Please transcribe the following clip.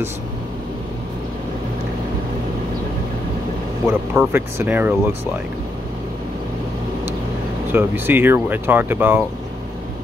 What a perfect scenario looks like. So if you see here, I talked about